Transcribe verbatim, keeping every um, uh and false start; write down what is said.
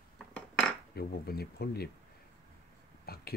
요 부분이 폴립 바퀴.